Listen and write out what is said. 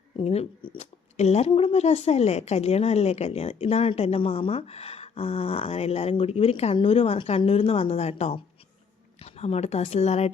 ഇങ്ങനെ എല്ലാവരും കൂടുമ്പോൾ രസമല്ലേ, കല്യാണമല്ലേ കല്യാണം. ഇതാണ് കേട്ടോ എന്റെ മാമ. അങ്ങനെ എല്ലാവരും കൂടി ഇവർ കണ്ണൂരിൽ നിന്ന് വന്നതാണ് കേട്ടോ. മാമ അവിടെ തഹസിൽദാറായിട്ട്.